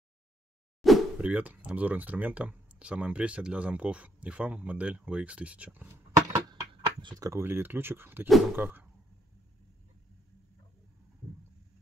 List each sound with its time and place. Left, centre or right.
0.8 s speech: centre
6.3 s speech: centre